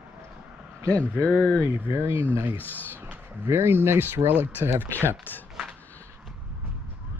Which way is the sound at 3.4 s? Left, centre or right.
Right.